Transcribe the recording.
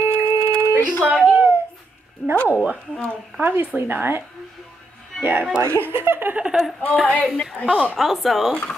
Are you vlogging? No. Oh. Obviously not. Yeah, I'm vlogging. Oh, I Oh, also,